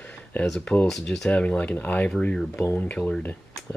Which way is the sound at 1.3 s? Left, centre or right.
Left.